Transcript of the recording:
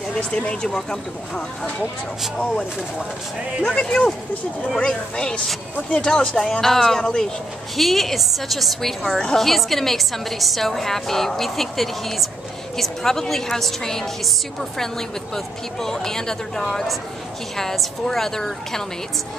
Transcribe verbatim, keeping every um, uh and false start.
I guess they made you more comfortable, huh? I hope so. Oh, what a good boy. Look at you. This is a great face. What can you tell us, Diane? How's he on a leash? He is such a sweetheart. He is going to make somebody so happy. We think that he's he's probably house trained. He's super friendly with both people and other dogs. He has four other kennel mates.